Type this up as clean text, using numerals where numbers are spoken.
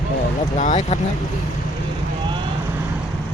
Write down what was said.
หลากหลายคันครับ